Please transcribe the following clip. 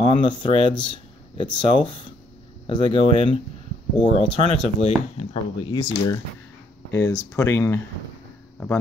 On the threads itself as they go in, or alternatively, and probably easier, is putting a bunch.